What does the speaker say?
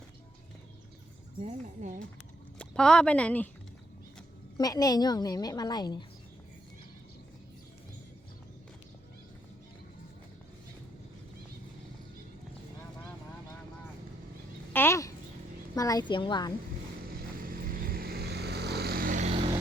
ไหนแม่ไหน พ่อไปไหนนี่ แม่แน่ย่องเนี่ยแม่มาไล่เนี่ย มามามามามา แอะ มาไล่เสียงหวาน